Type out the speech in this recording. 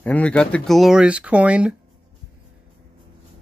And we got the glorious coin.